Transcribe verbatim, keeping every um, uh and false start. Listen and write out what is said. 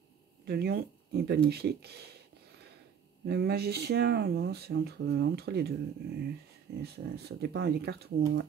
Le lion est magnifique. Le magicien, bon, c'est entre, entre les deux. Et ça, ça dépend des cartes où